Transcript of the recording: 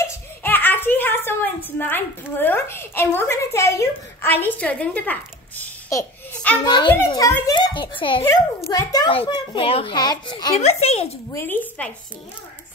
It actually has someone's mind blown, and we're going to tell you, I need to show them the package. It's And we're going to tell you it says who what the like whaleheads. People say it's really spicy.